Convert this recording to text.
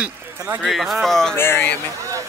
Can I get behind Falls area, man.